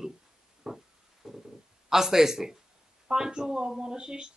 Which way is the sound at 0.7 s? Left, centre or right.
Centre.